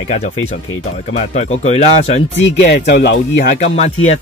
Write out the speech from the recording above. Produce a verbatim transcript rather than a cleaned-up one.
大家就非常期待。咁啊，都係嗰句啦，想知嘅就留意下今晚 T F。